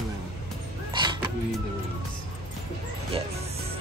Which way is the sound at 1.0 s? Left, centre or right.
Centre.